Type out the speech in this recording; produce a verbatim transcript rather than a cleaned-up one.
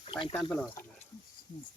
পানি টান পেলাম।